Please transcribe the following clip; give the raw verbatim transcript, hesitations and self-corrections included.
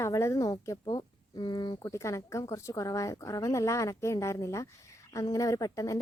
അവളത് നോക്കിയപ്പോൾ കുട്ടിക്ക് അനക്കം കുറച്ച് കുറവായ, കുറവെന്നല്ല, അനക്കേ ഉണ്ടായിരുന്നില്ല. അങ്ങനെ അവർ പെട്ടെന്ന്.